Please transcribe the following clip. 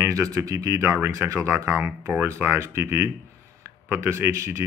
Change this to pp.ringcentral.com/pp. Put this